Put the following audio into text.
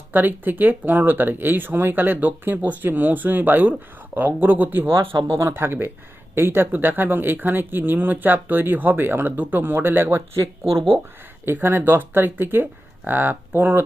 তারিখ থেকে 15 তারিখ এই সময়কালে দক্ষিণ পশ্চিম মৌসুমি বায়ুর অগ্রগতি হওয়ার সম্ভাবনা থাকবে। এইটা একটু দেখা। এবং এখানে কি নিম্নচাপ তৈরি হবে, আমরা দুটো মডেল একবার চেক করব। এখানে 10 তারিখ থেকে 15।